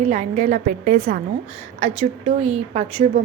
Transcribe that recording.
లైన్గా ఇలా పెట్టేశాను. ఆ చుట్టూ ఈ పక్షుల బొమ్మ.